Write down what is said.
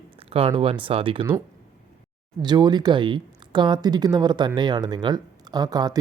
കാണുവാൻ സാധിക്കുന്നു. ജോലിക്കായി കാത്തിരിക്കുന്നവർ തന്നെയാണ് നിങ്ങൾ. ആ.